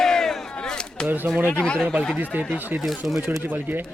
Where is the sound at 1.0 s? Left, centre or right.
Right.